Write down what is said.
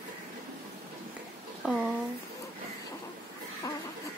Oh.